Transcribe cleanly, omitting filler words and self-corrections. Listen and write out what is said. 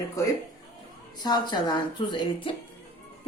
Koyup salçadan tuz eritip.